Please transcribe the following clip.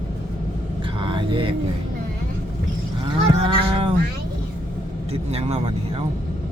คาแยกเลย อ้าว ติดหยังเนาะวันนี้ เอ้า